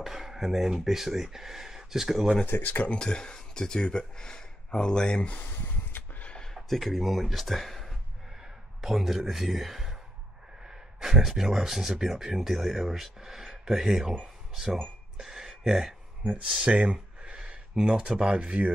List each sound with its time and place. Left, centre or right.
0.0 s speech: centre
2.6 s speech: left
2.9 s speech: left
5.9 s a sound: left
6.5 s a man's voice: centre
15.1 s a sound: centre
16.3 s speech: right